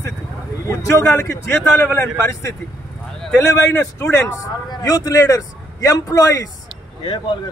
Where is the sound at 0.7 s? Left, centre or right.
Left.